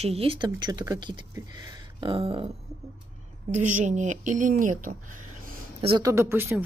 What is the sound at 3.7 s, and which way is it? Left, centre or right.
Speech, right.